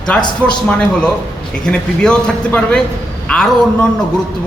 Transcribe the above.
Task force মানে হলো এখানে পিবিআইও থাকতে পারবে, আরও অন্যান্য গুরুত্বপূর্ণ।